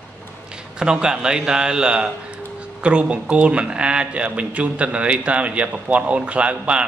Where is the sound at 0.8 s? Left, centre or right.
Centre.